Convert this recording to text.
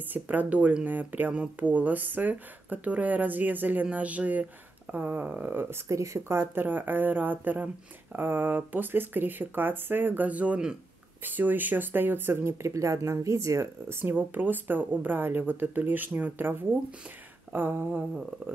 Продольные прямо полосы, которые разрезали ножи скарификатора, аэратора. После скарификации газон все еще остается в неприглядном виде, с него просто убрали вот эту лишнюю траву.